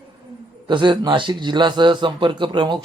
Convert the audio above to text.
तसेच नाशिक जिल्हा सहसंपर्क प्रमुख.